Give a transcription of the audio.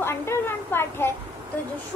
Underground part है तो जो।